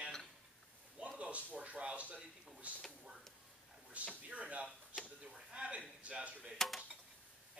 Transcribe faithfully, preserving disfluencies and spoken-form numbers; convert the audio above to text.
And one of those four trials studied people who were, were severe enough so that they were having exacerbations.